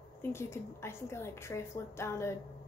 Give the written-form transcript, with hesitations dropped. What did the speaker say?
I think I like tre flip down a